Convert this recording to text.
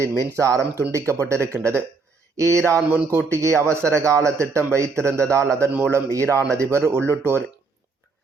மின்சாரம் துண்டிக்கப்பட்டிருக்கின்றது. ஈரான் முன்கூட்டியே அவசர கால திட்டம் வைத்திருந்ததால் அதன் மூலம் ஈரான் அதிபர் உள்ளிட்டோர்.